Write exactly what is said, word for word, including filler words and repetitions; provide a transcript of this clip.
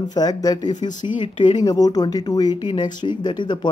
Fact that if you see it trading above twenty-two eighty next week, that is the point.